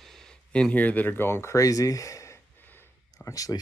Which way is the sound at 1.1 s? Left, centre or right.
Left.